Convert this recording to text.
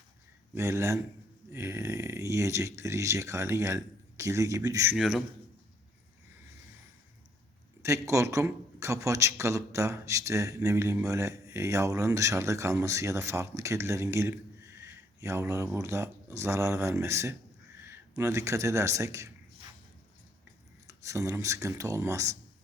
verilen yiyecekleri yiyecek hale gelir gibi düşünüyorum. Tek korkum kapı açık kalıp da işte ne bileyim böyle yavruların dışarıda kalması ya da farklı kedilerin gelip yavrulara burada zarar vermesi. Buna dikkat edersek sanırım sıkıntı olmaz.